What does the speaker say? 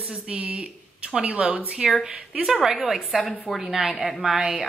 This is the 20 loads here. These are regular like $7.49 at my